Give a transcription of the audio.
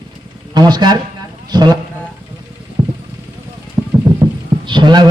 নমস্কার।